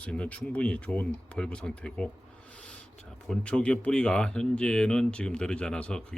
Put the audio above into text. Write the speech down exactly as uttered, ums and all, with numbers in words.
수 있는 충분히 좋은 벌브 상태고, 자, 본촉의 뿌리가 현재는 지금 내리지 않아서 그게